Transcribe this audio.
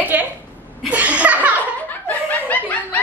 ¿Qué?